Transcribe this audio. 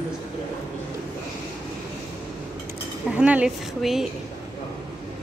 هنا les fruits.